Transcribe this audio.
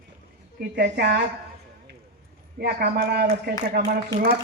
की त्याच्या आत या कामाला, रस्त्याच्या कामाला सुरुवात.